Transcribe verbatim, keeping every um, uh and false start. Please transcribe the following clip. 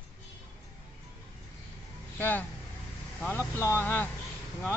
Ok, ngõ lắp loa ha. Ngõ.